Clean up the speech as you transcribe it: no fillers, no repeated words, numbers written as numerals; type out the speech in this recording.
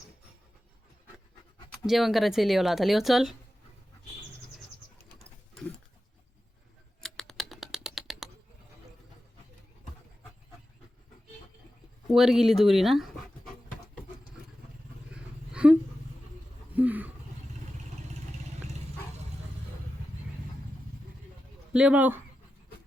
जेवण करायचं लिओला आता. लिओ चल. वर गेली दोरी ना. लिओ भाऊ.